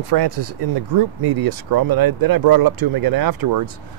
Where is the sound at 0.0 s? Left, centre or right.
Right.